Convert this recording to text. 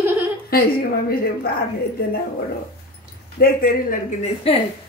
इसकी मम्मी से बाहर भेज देना बोलो, देख तेरी लड़की ने।